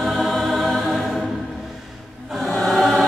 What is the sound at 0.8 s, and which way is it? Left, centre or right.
Choir, centre.